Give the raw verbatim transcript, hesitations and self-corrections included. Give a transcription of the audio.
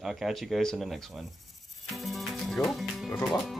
I'll catch you guys in the next one. Go? Go for a walk?